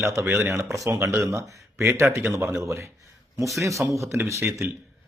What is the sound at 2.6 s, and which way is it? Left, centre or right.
Speech, right.